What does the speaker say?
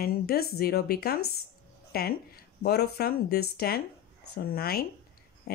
And this 0 becomes 10. Borrow from this 10, so 9.